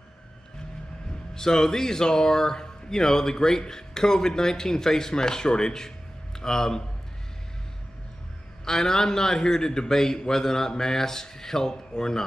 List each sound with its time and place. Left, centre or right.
1.3 s speech: centre
8.6 s speech: centre